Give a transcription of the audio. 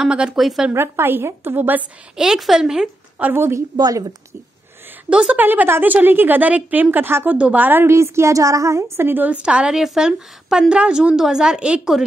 अगर कोई फिल्म रख पाई है तो वो बस एक फिल्म है और वो भी बॉलीवुड की। दोस्तों पहले बताते चलें कि गदर एक प्रेम कथा को दोबारा रिलीज किया जा रहा है। सनी देओल स्टारर ये फिल्म 15 जून 2001 को।